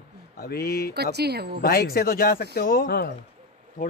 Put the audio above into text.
अभी कच्ची है वो। बाइक से तो जा सकते हो। हाँ।